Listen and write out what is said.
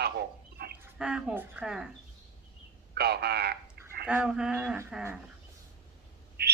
56 56ค่ะ 95 95ค่ะ